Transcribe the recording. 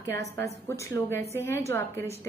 आपके आसपास कुछ लोग ऐसे हैं जो आपके रिश्ते